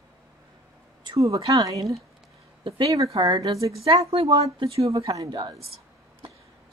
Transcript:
Two of a Kind, the favor card does exactly what the Two of a Kind does.